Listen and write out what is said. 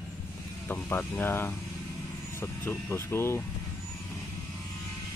Tempatnya sejuk bosku.